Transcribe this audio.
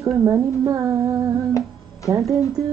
Money man. Can't.